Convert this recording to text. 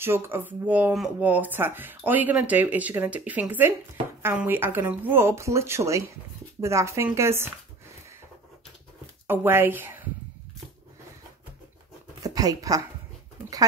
jug of warm water. All you're going to do is you're going to dip your fingers in, and we are going to rub literally with our fingers away the paper.